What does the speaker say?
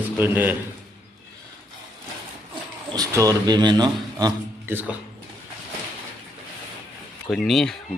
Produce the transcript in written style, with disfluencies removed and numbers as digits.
తీసుకోండి స్టోర్ భీమేను తీసుకో. కొన్ని.